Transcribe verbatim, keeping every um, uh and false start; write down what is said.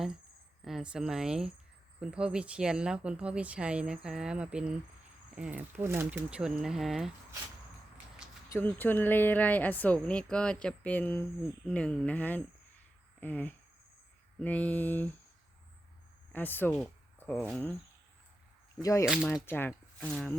อ่าสมัยคุณพ่อวิเชียนและคุณพ่อวิชัยนะคะ มาเป็นเอ่อผู้นำชุมชนนะคะ ชุมชนเลไลอโศกนี่ก็จะเป็นหนึ่งนะคะ เอ่อ ใน อโศกของ ย่อยออกมาจากอ่า